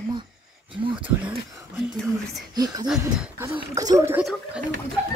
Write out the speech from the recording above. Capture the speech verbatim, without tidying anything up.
அம்மா அம்மா சொல்ல வந்து ஏய், கதவு கதவு கதவு கதவு கதவு கதவு.